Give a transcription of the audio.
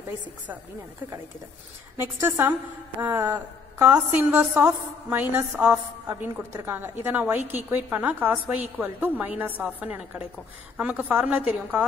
By 6 அப்படின்னு எனக்கு கிடைக்குது. Next sum, cos inverse of minus half அப்படின்னு கொடுத்துருக்காங்க. இதை நான் ஒய்க்கு ஈக்குவேட் பண்ணால் cos y equal to minus ஹாஃப்னு எனக்கு கிடைக்கும். நமக்கு ஃபார்முலா தெரியும்.